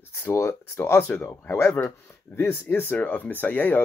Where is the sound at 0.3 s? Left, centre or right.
Left.